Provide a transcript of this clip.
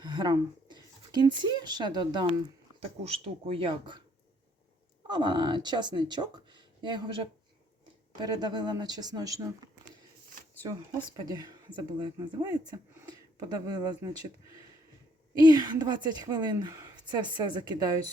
Грам. В кінці ще додам таку штуку, як часничок. Я його вже передавила на чесночну цю, господі, забула, як називається. Подавила, значить. І 20 хвилин це все закидаю.